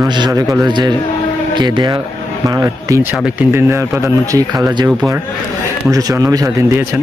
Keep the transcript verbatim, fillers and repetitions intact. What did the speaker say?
সরকারি কলেজের কে দেয়া তিন সাবেক তিন প্রধানমন্ত্রী খালেদা জিয়ার উপহার উনিশশো চুরানব্বই সালে তিনি দিয়েছেন।